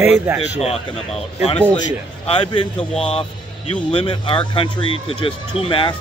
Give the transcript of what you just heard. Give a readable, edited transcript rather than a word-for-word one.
Hate that shit. Talking about. It's Honestly, bullshit. I've been to WAF. You limit our country to just two masks.